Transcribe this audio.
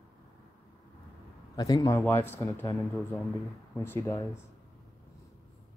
I think my wife's gonna turn into a zombie when she dies.